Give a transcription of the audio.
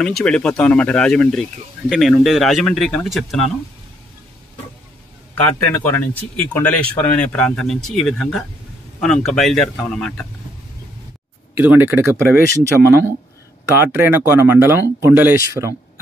నుంచి వెళ్ళిపోతాం అన్నమాట రాజమండ్రికి. అంటే నేను ఉండేది రాజమండ్రి కనుక చెప్తున్నాను. కాట్రేనికోన నుంచి ఈ కుండలేశ్వరం అనే ప్రాంతం నుంచి ఈ విధంగా మనం ఇంకా బయలుదేరుతాం అన్నమాట. ఇదిగోండి, ఇక్కడికి ప్రవేశించాం మనం. కాట్రేనికోన మండలం కుండలేశ్వరం.